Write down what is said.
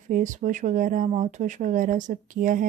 Face wash वगैरह, mouth wash वगैरह सब किया है।